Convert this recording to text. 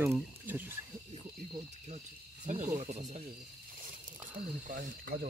좀 붙여주세요. 이거 어떻게 하지? 살려줘, 살려줘. 살려줄 거 아니 가져.